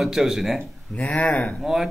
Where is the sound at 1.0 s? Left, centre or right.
Left.